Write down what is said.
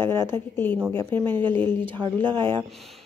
लग रहा था कि क्लीन हो गया। फिर मैंने जल्दी जल्दी झाड़ू लगाया।